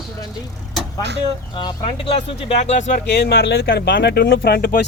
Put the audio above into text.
చూడండి, బండి front glass నుంచి బ్యాక్ గ్లాస్ వరకు ఏం మారలేదు, కానీ బానట్ ఫ్రంట్.